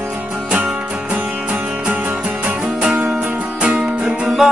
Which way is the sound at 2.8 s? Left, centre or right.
Right.